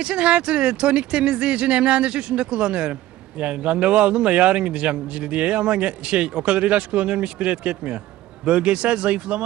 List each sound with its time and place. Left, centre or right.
0.0 s speech: right